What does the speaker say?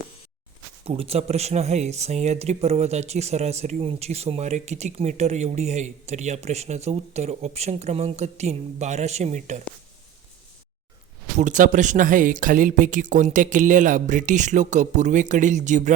पुढचा प्रश्न आहे, सह्याद्री पर्वताची सरासरी उंची सुमारे किती मीटर एवढी आहे? तर या प्रश्नाचं उत्तर ऑप्शन क्रमांक 3, 1200 मीटर. पुढचा प्रश्न आहे, खालीलपैकी कोणत्या किल्ल्याला ब्रिटिश लोक पूर्वेकडील.